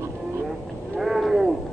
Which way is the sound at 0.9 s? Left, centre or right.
Centre.